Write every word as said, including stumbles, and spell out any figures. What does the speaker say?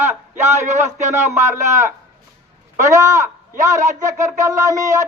या व्यवस्थेनं मारलं. बघा, या राज्यकर्त्यांना मी या.